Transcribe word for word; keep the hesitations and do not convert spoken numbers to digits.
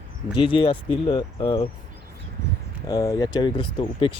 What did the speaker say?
जे जे असतील अ, अ, याच्याग्रस्त उपेक्षित.